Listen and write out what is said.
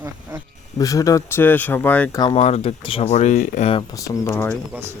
বিষয়টা হচ্ছে সবাই খামার দেখতে সবারই পছন্দ হয়।